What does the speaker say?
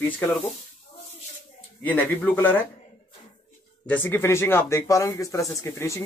Peach colour को। ये navy blue colour है। जैसे कि फिनिशिंग आप देख पा रहे होंगे किस तरह से इसकी फिनिशिंग।